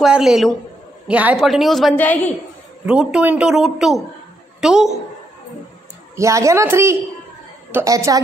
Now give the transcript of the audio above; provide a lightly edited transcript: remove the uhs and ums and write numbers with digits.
Square ले लूँ, ये हाइपोटेन्यूज बन जाएगी, √2 इंटू √2 2, ये आ गया ना 3, तो एच आ।